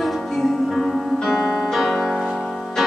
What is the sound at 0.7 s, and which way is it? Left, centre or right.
Music, centre.